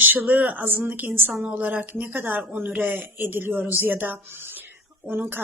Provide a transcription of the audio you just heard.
Karşılığı azınlık insanı olarak ne kadar onure ediliyoruz ya da onun.